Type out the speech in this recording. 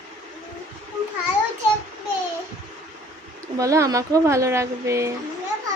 ভালো থাকবে। বলো আমাকেও ভালো রাখবে। আমাকে।